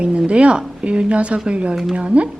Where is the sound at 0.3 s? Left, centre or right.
Right.